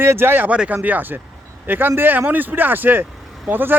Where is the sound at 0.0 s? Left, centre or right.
Right.